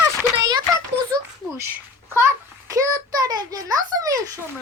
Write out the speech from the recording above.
Aşkına yatak bozukmuş. Kağıttan evde nasıl yaşanır?